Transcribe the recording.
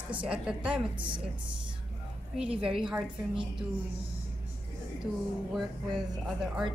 Kasi at that time, it's really very hard for me to work with other artists.